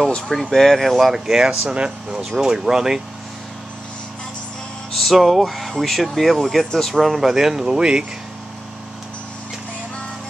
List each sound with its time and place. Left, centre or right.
0.3 s speech: centre
4.9 s speech: centre